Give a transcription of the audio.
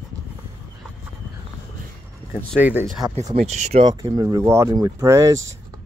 You can see that he's happy for me to stroke him and reward him with praise.